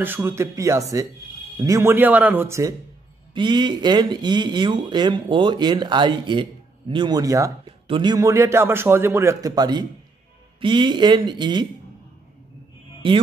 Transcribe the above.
শুরুতে পি আছে। নিউমোনিয়া বানান হচ্ছে PNEUMONIA, pneumonia. তো নিউমোনিয়াটা আমরা সহজে মনে রাখতে পারি PNEU।